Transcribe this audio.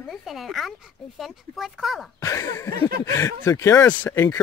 Loosen and unloosen for its collar. So Karis encouraged.